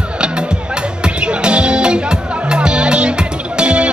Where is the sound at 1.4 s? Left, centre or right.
Right.